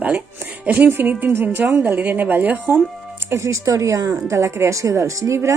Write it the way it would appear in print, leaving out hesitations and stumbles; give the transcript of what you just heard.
Vale? És L'infinit dins un jonc, de l'Irene Vallejo. És la història de la creació dels llibres.